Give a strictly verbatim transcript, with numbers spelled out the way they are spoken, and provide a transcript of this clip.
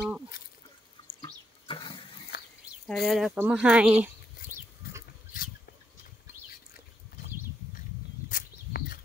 แล้วแล้วก็มาให้